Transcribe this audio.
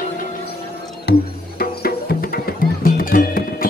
(no speech)